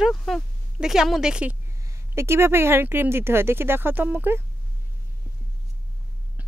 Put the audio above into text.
হ্যাঁ দেখি আম্মু, দেখি কিভাবে হ্যান্ড ক্রিম দিতে হয়, দেখি দেখাও তো আম্মুকে।